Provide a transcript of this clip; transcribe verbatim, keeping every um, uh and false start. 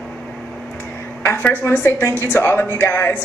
I first want to say thank you to all of you guys.